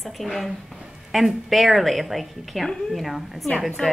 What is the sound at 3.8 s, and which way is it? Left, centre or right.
Speech, centre.